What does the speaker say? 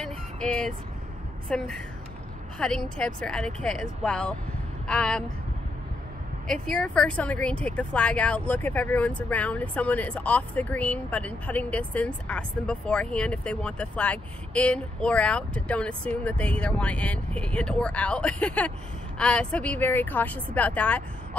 Is some putting tips or etiquette as well. If you're first on the green, take the flag out. Look if everyone's around. If someone is off the green but in putting distance, ask them beforehand if they want the flag in or out. Don't assume that they either want it in and or out. So be very cautious about that.